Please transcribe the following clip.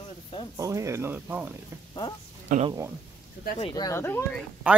Oh, hey, another pollinator. Huh? Another one. So that's Wait, another one? Right?